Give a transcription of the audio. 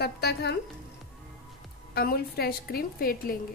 तब तक हम अमूल फ्रेश क्रीम फेंट लेंगे।